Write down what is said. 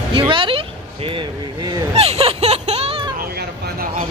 You ready? Yeah, we here. Now we gotta find out how